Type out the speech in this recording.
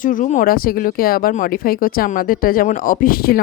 Room, ওরা সেগুলোকে আবার মডিফাই করছে। আমাদেরটা যেমন অফিস ছিল।